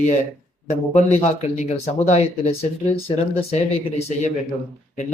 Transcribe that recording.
இந்த முபல்லிகாக்கள் நீங்கள் சமுதாயத்தில் சென்று சிறந்த சேவைகளை செய்ய வேண்டும்.